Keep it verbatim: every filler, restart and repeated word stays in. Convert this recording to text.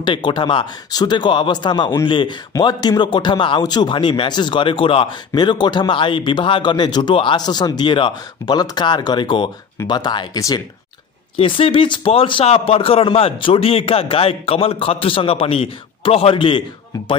छुट्टै कोठामा सुतेको अवस्थामा उनले म तिम्रो कोठामा आउँछु भनी म्यासेज गरेको र मेरो कोठामा आई विवाह गर्ने झुटो आश्वासन दिएर बलात्कार गरेको बताएकी छिन्। यसैबीच पल शाह प्रकरणमा जोडिएका गायक कमल खत्रीसँग पनि प्रहरीले।